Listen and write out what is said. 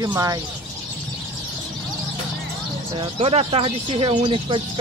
Demais. É, toda tarde se reúne aqui para descansar.